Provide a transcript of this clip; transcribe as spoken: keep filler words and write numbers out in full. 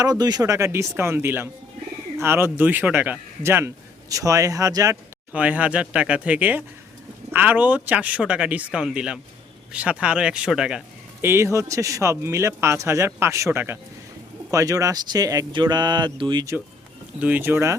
আরও দুইশো টাকা ডিসকাউন্ট দিলাম, আরও দুইশো টাকা যান, ছয় হাজার ছয় হাজার টাকা থেকে আরও চারশো টাকা ডিসকাউন্ট দিলাম, সাথে আরও একশো টাকা। এই হচ্ছে সব মিলে পাঁচ হাজার পাঁচশো টাকা। কয় জোড়া আসছে? এক জোড়া, দুই জো দুই জোড়া।